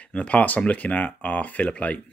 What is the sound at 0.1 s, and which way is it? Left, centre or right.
Speech, centre.